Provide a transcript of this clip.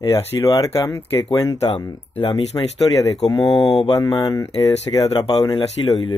Asilo Arkham, que cuenta la misma historia de cómo Batman se queda atrapado en el asilo y